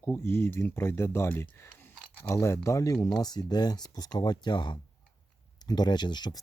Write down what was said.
І він пройде далі. Але далі у нас йде спускова тяга. До речі, щоб